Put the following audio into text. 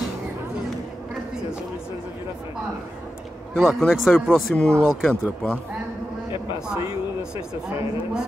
E lá, quando é que sai o próximo Alcântara, pá? É pá, saiu na sexta-feira.